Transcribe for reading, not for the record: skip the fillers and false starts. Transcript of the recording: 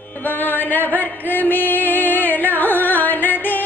வானவர்க்கு மேலானதே.